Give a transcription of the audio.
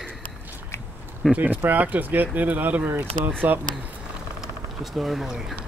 Takes practice getting in and out of her. It's not something just normally.